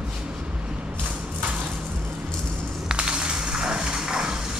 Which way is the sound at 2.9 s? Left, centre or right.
Right.